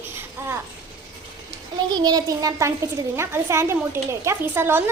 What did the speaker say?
അല്ലെങ്കിൽ ഇങ്ങനെ തിന്നാം, തണുപ്പിച്ചിട്ട് തിന്നാം. അത് ഫാന്റെ മൂട്ടിൽ വെക്കാം. ഫ്രീസറിലൊന്നും.